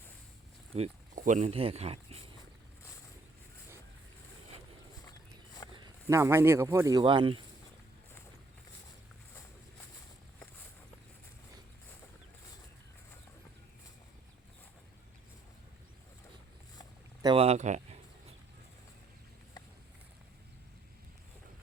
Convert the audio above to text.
ควรกันแท้ขาด น้ำไฮ่นี้ก็พอดีหว่าน แต่ว่าก็